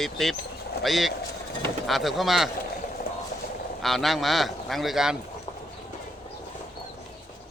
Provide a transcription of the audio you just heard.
ติดติดไปอีก เถิบเข้ามา อ้าวนั่งมา นั่งด้วยกัน